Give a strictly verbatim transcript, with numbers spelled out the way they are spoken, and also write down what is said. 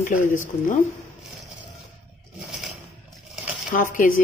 ఇంట్లో వేసేసుకుందాం. Half KG.